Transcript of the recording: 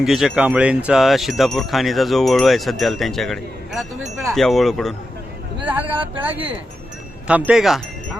मुंगीच्या कांबळेंचा सिद्धापूर खाणीचा जो वळू आहे सध्याला त्यांच्याकडे, त्या वळूकडून थांबते का?